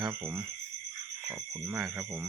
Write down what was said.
ครับผม ขอบคุณมากครับผม